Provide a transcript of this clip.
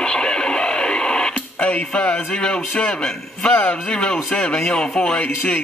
Standing by. A507, 507, your 486.